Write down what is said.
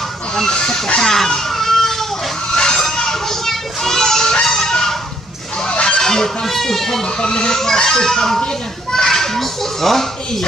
ទឹកប្រាង មើលតាមស្ទុះធំប៉ុណ្ណាក៏ស្ទុះធំទៀតណា ហ៎។